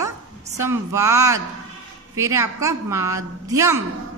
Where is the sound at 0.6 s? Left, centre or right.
Centre.